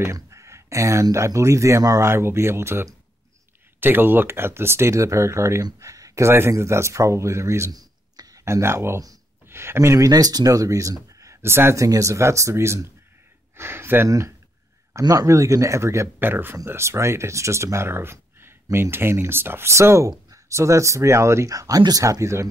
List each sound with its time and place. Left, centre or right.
0.0 s a sound: right
1.1 s speech: right
2.0 s speech: right
7.7 s a sound: right
8.5 s speech: right
14.0 s speech: right
16.2 s speech: right